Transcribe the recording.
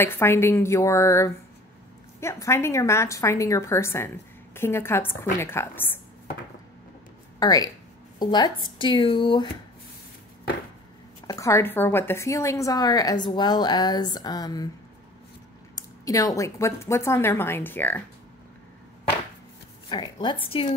Like finding your match, finding your person. King of Cups, Queen of Cups. All right, let's do a card for what the feelings are, as well as, you know, like what's on their mind here. All right, let's do